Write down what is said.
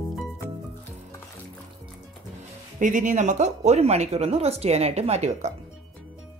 ഇതിനി നമുക്ക് 1 മണിക്കൂറൊന്ന് റെസ്റ്റ് ചെയ്യാനായിട്ട് മാറ്റി വെക്കാം.